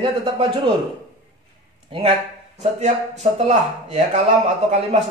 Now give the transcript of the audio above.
Tetap majrur. Ingat, setiap setelah ya kalam atau kalimat.